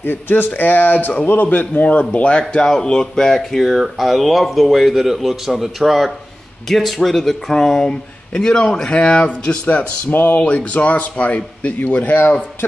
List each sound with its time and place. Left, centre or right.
0.0 s a man's voice: left; by 3.6 s centre
3.6 s speech: centre; by 9.6 s left
9.7 s speech: left
10.4 s a man's voice: left